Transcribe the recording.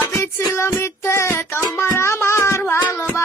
ছিল মিথ্যে তোমার আমার ভালোবাসা।